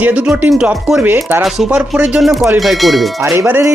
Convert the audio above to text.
যে দুটো team top করবে তারা সুপার ফোরের জন্য কোয়ালিফাই করবে। আর এবারের এই